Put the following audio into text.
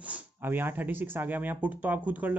अब यहाँ 36 आ गया, अब यहाँ पुट तो आप खुद कर लो।